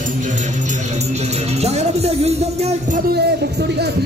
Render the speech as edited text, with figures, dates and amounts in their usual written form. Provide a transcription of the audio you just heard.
자, 여러분들 윤석열 타도의 목소리가.